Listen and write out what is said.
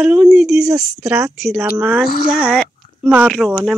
Pantaloni disastrati, la maglia è marrone.